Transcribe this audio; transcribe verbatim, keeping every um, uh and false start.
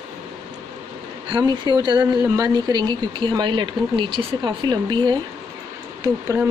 हम इसे और ज़्यादा लंबा नहीं करेंगे क्योंकि हमारी लटकन नीचे से काफ़ी लंबी है, तो ऊपर हम।